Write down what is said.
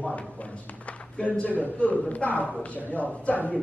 化有关系，跟这个各个大国想要战略。